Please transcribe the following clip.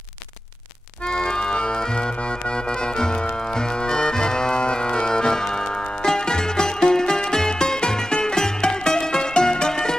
(no speech)